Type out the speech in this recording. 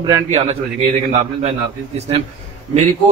Brand भी आना शुरू हो जाएंगे। ये देखें नार्मिल बाय नार्किस इस टाइम मेरी को।